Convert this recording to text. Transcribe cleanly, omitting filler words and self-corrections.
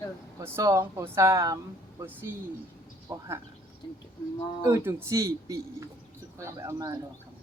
ป.2 ป.3 ป.4 ป.5 จนจบ ม. เออ จน 4 ปี เอาไปเอามา